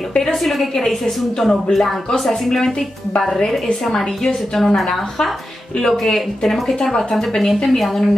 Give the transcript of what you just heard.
Pero si lo que queréis es un tono blanco, o sea, simplemente barrer ese amarillo, ese tono naranja, lo que tenemos que estar bastante pendientes mirándonos en